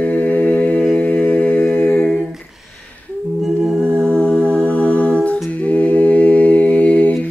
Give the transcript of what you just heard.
Dat geeft.